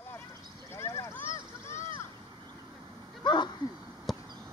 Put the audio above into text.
Pegale al arco.